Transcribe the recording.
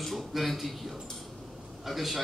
उसको गारंटी किया। अगर।